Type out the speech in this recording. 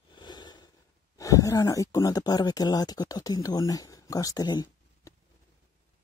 Verannan ikkunalta parvekelaatikot otin tuonne, kastelin.